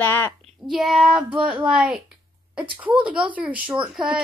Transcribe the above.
That. Yeah, but like, it's cool to go through a shortcut.